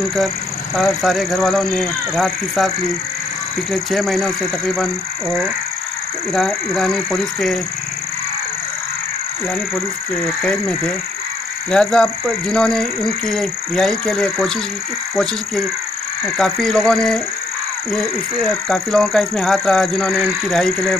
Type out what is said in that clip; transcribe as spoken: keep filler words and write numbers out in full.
सुनकर सारे घर वालों ने राहत की सांस ली। पिछले छः महीनों से तकरीबन वो ईरा, ईरानी पुलिस के ईरानी पुलिस के कैद में थे। लिहाजा जिन्होंने इनकी रिहाई के लिए कोशिश कोशिश की, काफ़ी लोगों ने ये इस काफ़ी लोगों का इसमें हाथ रहा जिन्होंने इनकी रिहाई के लिए।